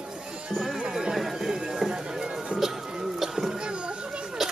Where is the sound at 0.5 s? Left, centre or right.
Centre.